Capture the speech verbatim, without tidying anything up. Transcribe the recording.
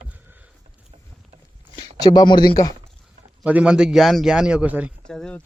చెప్పా మూడు ఇంకా పది మంది జ్ఞాన్ జ్ఞాని ఒకసారి. చదువు.